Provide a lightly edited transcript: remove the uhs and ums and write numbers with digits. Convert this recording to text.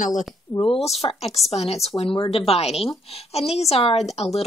To look at rules for exponents when we're dividing, and these are a little